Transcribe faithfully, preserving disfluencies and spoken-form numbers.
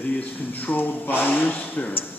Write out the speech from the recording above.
He is controlled by your Spirit.